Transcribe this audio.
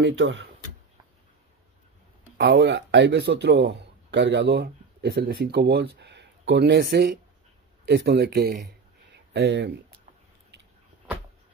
Monitor. Ahora, ahí ves otro cargador, es el de 5 volts. Con ese es con el que